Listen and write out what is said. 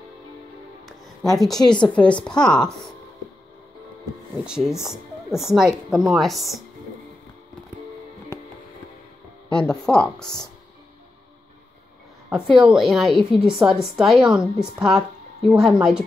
Now, if you choose the first path, which is the snake, the mice, and the fox, I feel, you know, if you decide to stay on this path, you will have major